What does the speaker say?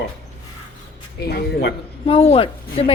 มาหวด มาหวดจะ